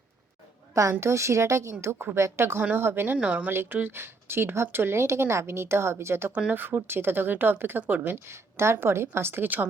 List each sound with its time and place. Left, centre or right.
0.7 s a woman's voice: right
0.9 s speech: right
3.2 s speech: right
3.5 s speech: right
8.3 s speech: right